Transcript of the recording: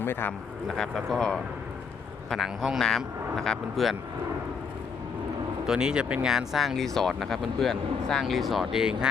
ไม่ทำนะครับ แล้วก็ ผนังห้องน้ำนะครับเพื่อนๆ ตัวนี้จะเป็นงานสร้างรีสอร์ทนะครับเพื่อนๆ สร้างรีสอร์ทเอง